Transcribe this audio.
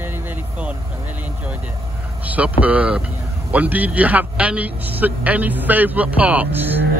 Really, really fun. I really enjoyed it. Superb. Yeah. And did you have any favourite parts?